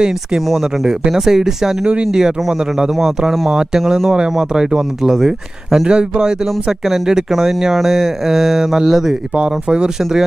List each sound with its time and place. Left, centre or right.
0.8 s speech: centre
3.2 s speech: centre
5.9 s speech: right
6.9 s speech: centre
9.4 s speech: right